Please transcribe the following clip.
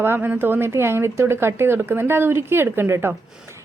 എന്ന് തോന്നിയിട്ട് ഞാൻ ഇങ്ങനെ ഇത്തോട് കട്ട് ചെയ്ത് കൊടുക്കുന്നുണ്ട്. അത് ഉരുക്കി എടുക്കുന്നുണ്ട് കേട്ടോ.